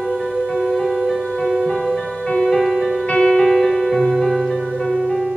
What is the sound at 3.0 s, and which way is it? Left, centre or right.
Music, centre.